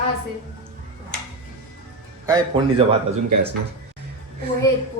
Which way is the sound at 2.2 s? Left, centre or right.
Centre.